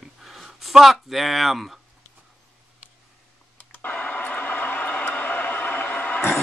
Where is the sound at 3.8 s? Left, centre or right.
Left.